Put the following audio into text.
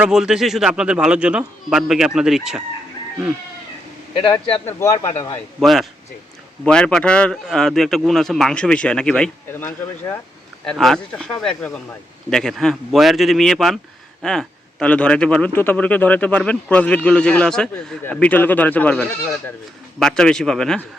আমরা বলতেছি শুধু আপনাদের ভালোর জন্য, বাদ বাকি আপনাদের ইচ্ছা। এটা হচ্ছে আপনার বোয়ার পাটা ভাই। বয়ার। জি। বয়ার পাঠার দু একটা গুণ আছে, মাংস বেশি হয় নাকি ভাই? এটা মাংস বেশি হয়, আর বৈশিষ্ট্য সব একরকম ভাই। দেখেন, হ্যাঁ, বয়ার যদি মেয়ে পান, হ্যাঁ, তাহলে ধরাইতে পারবেন, তোতাপুরিকে ধরাইতে পারবেন, ক্রসবিটগুলো যেগুলো আছে বিটলকে ধরাইতে পারবেন, ধরাতে পারবেন। বাচ্চা বেশি পাবেন। হ্যাঁ।